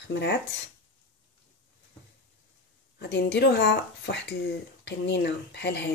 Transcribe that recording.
خمرات. غادي نديروها في واحد القنينه بحال.